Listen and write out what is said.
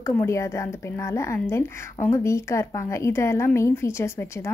முடியாது அந்த பெண்ணால். அண்ட் then அவங்க வீக்காக இருப்பாங்க. இதெல்லாம் மெயின் ஃபீச்சர்ஸ் வச்சு தான்.